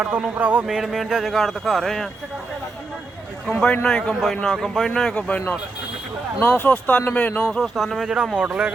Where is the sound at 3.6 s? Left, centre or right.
Centre.